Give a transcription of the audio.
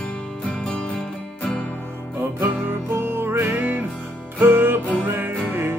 A purple rain, purple rain.